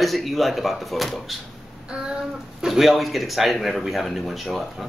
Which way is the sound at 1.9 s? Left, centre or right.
Centre.